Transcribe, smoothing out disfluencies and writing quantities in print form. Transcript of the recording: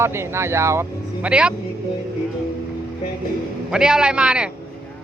นี่หน้ายาวครับสวัสดีครับ วันนี้เอาอะไรมาเนี่ย